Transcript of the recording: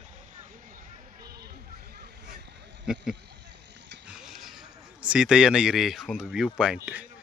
ಸೀತಯ್ಯನಗಿರಿ ಒಂದು view point.